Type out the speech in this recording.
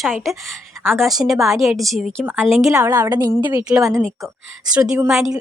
ആയിട്ട് ആകാശിന്റെ ഭാര്യയായിട്ട് ജീവിക്കും, അല്ലെങ്കിൽ അവൾ അവിടെ നിന്റെ വീട്ടിൽ വന്ന് നിൽക്കും. ശ്രുതികുമാരി.